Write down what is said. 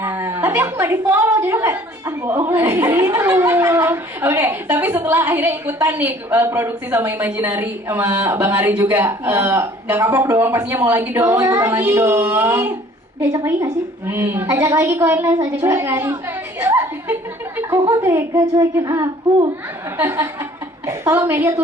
Tapi aku nggak di follow, jadi aku kayak ah bohong lagi gitu. Oke, tapi setelah akhirnya ikutan nih produksi sama Imajinari sama Bang Ari juga, nggak kapok dong, pastinya mau lagi dong, ikutan lagi dong. Diajak lagi nggak sih? Ajak lagi Ko Ernest, ajak lagi Kak Ari. Koko tega cuekin aku. Tolong media.